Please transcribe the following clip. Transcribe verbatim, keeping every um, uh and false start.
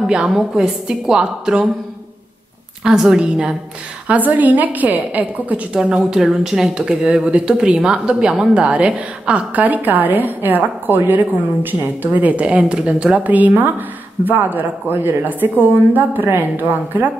Abbiamo questi quattro asoline, asoline che, ecco che ci torna utile l'uncinetto che vi avevo detto prima, dobbiamo andare a caricare e a raccogliere con l'uncinetto. Vedete, entro dentro la prima, vado a raccogliere la seconda, prendo anche la